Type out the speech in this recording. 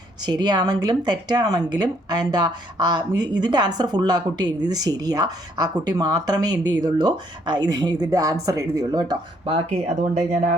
ശരിയാണെങ്കിലും തെറ്റാണെങ്കിലും എന്താ ഇതിന്റെ answer full ആ കുട്ടി എഴുതിയത് ശരിയാ. ആ കുട്ടി മാത്രമേ എന്ത് ചെയ്തുള്ളൂ, ഇതിന്റെ ആൻസർ എഴുതിയുള്ളൂ കേട്ടോ. ബാക്കി അതുകൊണ്ട് ഞാൻ.